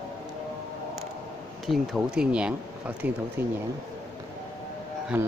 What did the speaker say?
Thiên Thủ Thiên Nhãn, Phật Thiên Thủ Thiên Nhãn. Hành.